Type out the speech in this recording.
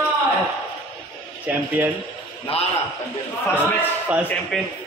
Champion. না না, first match champion.